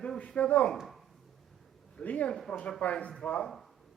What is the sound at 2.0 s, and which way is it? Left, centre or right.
A man's voice, left.